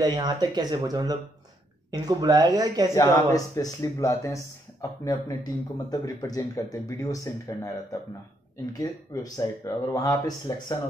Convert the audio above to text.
यहाँ तक कैसे पहुंचा, मतलब इनको बुलाया गया कैसे, क्या यहाँ पे हुआ? स्पेशली बुलाते हैं अपने अपने टीम को, मतलब रिप्रेजेंट करते हैं, वीडियो सेंड करना रहता है अपना इनके वेबसाइट पे। अगर वहाँ पे सिलेक्शन।